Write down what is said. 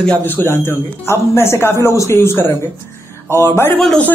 भी आप जिसको जानते होंगे, अब में से काफी लोग उसको यूज कर रहे होंगे। और बाय डिफॉल्ट दोस्तों।